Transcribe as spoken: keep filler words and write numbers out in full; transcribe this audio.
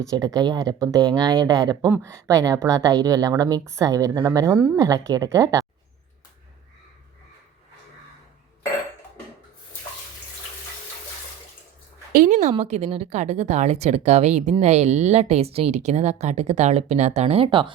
ച്ചെടുക്കുക. ഈ അരപ്പും തേങ്ങയുടെ അരപ്പും പൈനാപ്പിളും ആ തൈരും എല്ലാം കൂടെ മിക്സായി വരുന്നുണ്ട് വരെ ഒന്ന് ഇളക്കിയെടുക്കുക കേട്ടോ. ഇനി നമുക്കിതിനൊരു കടുക് താളിച്ചെടുക്കാവേ. ഇതിന്റെ എല്ലാ ടേസ്റ്റും ഇരിക്കുന്നത് ആ കടുക് താളിപ്പിനകത്താണ് കേട്ടോ.